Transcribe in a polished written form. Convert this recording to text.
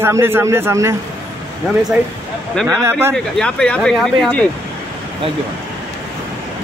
सामने सामने सामने। मैम ये साइड। मैम यहाँ पर, यहाँ पे, यहाँ पे, यहाँ पे। Thank you.